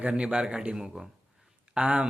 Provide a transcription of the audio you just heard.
ઘરની બહાર કાઢી મૂકો. આમ.